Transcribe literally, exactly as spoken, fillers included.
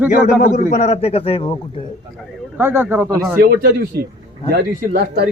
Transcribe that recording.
एवढं मगरूरपणा राहते कसं आहे भाऊ कुठं? काय काय करावं सांगा. आणि शेवटच्या दिवशी, ज्या दिवशी लास्ट तारीख.